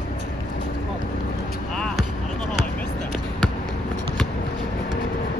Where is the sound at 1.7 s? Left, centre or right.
Centre.